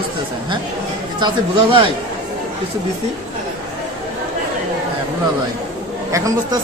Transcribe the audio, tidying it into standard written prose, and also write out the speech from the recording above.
বুঝতেছেন? হ্যাঁ, চাচি বোঝা যায় কিছু দিছি? হ্যাঁ, বোঝা যায়। এখন বুঝতেছেন?